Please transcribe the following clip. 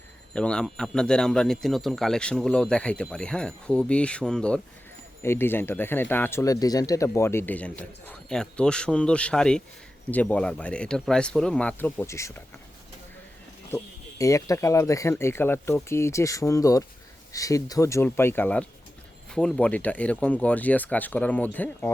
এবং আপনাদের আমরা নিত্য নতুন কালেকশনগুলোও দেখাইতে পারি। হ্যাঁ, খুবই সুন্দর এই ডিজাইনটা দেখেন, এটা আঁচলের ডিজাইনটা, এটা বডির ডিজাইনটা, এত সুন্দর শাড়ি যে বলার বাইরে। এটার প্রাইস পড়বে মাত্র 2500 টাকা। তো এই একটা কালার দেখেন, এই কালারটাও কি যে সুন্দর, সিদ্ধ জলপাই কালার, ফুল বডিটা এরকম গর্জিয়াস কাজ করার মধ্যে।